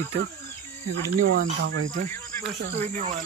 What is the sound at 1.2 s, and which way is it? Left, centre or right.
Speech, right.